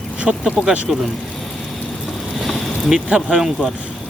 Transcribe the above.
সত্য প্রকাশ করুন, মিথ্যা ভয়ঙ্কর।